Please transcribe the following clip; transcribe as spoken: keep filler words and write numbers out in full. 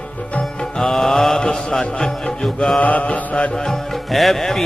آد سچ جگاد سچ ہے۔